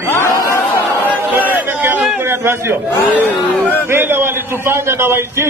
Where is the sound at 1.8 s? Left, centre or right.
Right.